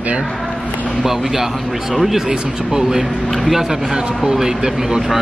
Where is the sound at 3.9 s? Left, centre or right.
Centre.